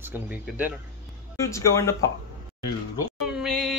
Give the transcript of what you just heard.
It's gonna be a good dinner. Food's going to pot. Noodles me.